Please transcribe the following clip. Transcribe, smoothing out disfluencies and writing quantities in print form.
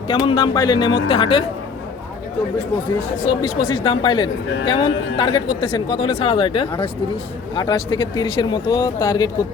কেমন দাম পাইলেন এই মুহূর্তে হাটে? 24-25। 24-25 দাম পাইলেন। কেমন টার্গেট করতেছেন, কত হলে ছাড়া যায় এটা? 28-30। 28 থেকে 30-এর মতো টার্গেট করতে।